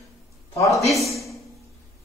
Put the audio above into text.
For this.